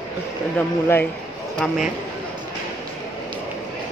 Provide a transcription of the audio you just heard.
Udah mulai rame.